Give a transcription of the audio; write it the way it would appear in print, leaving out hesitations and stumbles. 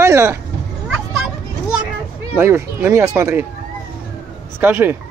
Нормально? Наюш, на меня смотри. Скажи.